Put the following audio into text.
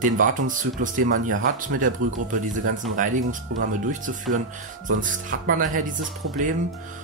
Den Wartungszyklus, den man hier hat mit der Brühgruppe, diese ganzen Reinigungsprogramme durchzuführen, sonst hat man nachher dieses Problem.